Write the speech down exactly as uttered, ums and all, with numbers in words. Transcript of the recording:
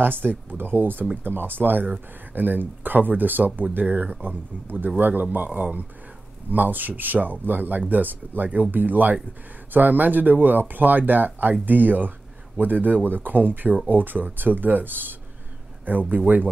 Plastic with the holes to make the mouse lighter, and then cover this up with their um, with the regular um, mouse shell like, like this, like it'll be light. So I imagine they will apply that idea, what they did with the Chrome Pure Ultra, to this, and it'll be way much.